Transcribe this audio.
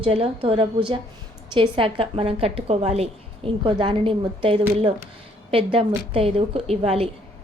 పూజలో తోర పూజ చేశాక మనం కట్టుకోవాలి. ఇంకో దానిని ముత్తైదువుల్లో పెద్ద ముత్తైదువుకు ఇవ్వాలి.